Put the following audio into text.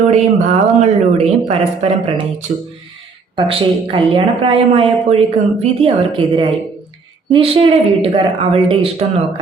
ഭാവങ്ങളിലൂടെയും പരസ്പരം പ്രണയിച്ചു. പക്ഷേ കല്യാണപ്രായമായപ്പോഴേക്കും വിധി അവർക്കെതിരായി. നിഷയുടെ വീട്ടുകാർ അവളുടെ ഇഷ്ടം നോക്കാതെ.